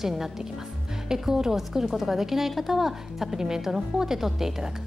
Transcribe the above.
になってきます。エクオールを作ることができない方はサプリメントの方で取っていただく。